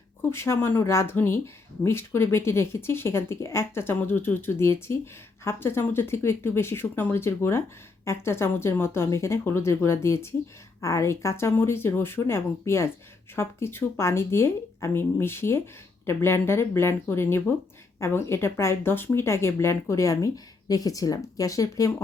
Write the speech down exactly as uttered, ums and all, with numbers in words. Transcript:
খুব সামান্য রাঁধুনি মিক্সড করে বেটে রেখেছি, সেখান থেকে এক চা চামচ উঁচু উঁচু দিয়েছি। হাফ চা চামচের থেকেও একটু বেশি শুকনো মরিচের গুঁড়া, এক চা চামচের মতো আমি এখানে হলুদের গুঁড়া দিয়েছি। আর এই কাঁচামরিচ, রসুন এবং পেঁয়াজ সব কিছু পানি দিয়ে আমি মিশিয়ে এটা ব্লেন্ডারে ব্লেন্ড করে নেব এবং এটা প্রায় দশ মিনিট আগে ব্লেন্ড করে আমি রেখেছিলাম। গ্যাসের ফ্লেম।